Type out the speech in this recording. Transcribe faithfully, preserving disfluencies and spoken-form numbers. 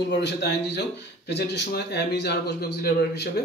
ভার্বের সাথে আইএনজি যোগ। প্রেজেন্টের সময় অ্যাম, is, আর বসবে অক্সিলারি ভার্ব হিসেবে।